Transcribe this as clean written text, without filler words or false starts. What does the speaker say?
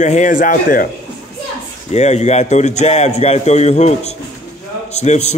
Your hands out there. Yeah, you got to throw the jabs. You got to throw your hooks. Slip, slip.